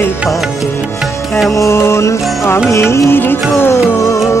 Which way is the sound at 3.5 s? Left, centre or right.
Left.